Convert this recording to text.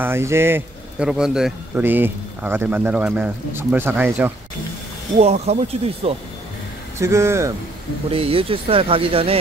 아, 이제 여러분들 우리 아가들 만나러 가면 선물 사가야죠. 우와, 가물치도 있어. 지금 우리 이웃집스타일 가기 전에.